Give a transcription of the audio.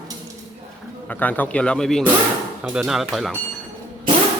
อาการเข้าเกียร์แล้วไม่วิ่งเลยนะทั้งเดินหน้าและถอยหลัง